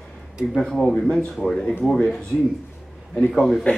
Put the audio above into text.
Ik ben gewoon weer mens geworden. Ik word weer gezien. En ik kan weer voor